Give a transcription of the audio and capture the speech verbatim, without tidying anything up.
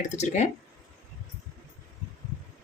எடுத்து வச்சுருக்கேன்.